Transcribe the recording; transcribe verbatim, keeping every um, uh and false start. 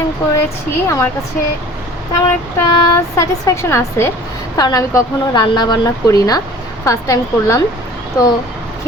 করেছি, আমার কাছে তেমন একটা স্যাটিসফ্যাকশন আছে, কারণ আমি কখনো রান্না বান্না করি না, ফার্স্ট টাইম করলাম তো।